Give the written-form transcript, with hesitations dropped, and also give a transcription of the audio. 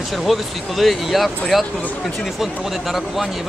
Черговістю і коли, і як в порядку пенсійний фонд проводить нарахування і